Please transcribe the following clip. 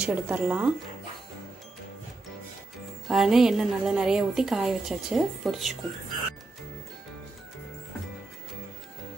எடுத்துடலாம். பாருங்க, எண்ணெய் நல்லா நிறைய ஊற்றி காய வச்சாச்சு. பொரிச்சுக்கும்.